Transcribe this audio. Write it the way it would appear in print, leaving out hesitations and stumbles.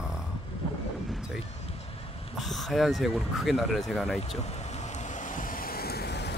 저기 하얀색으로 크게 나르는 새가 하나 있죠.